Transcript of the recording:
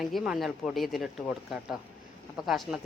എങ്കിൽ മഞ്ഞൾപ്പൊടി ഇതിലിട്ട് കൊടുക്കാം കേട്ടോ. അപ്പോൾ കഷ്ണത്തിന്.